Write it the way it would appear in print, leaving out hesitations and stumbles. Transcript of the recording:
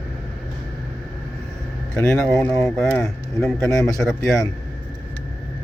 Kanina una ka. Inom ka na, masarap yan.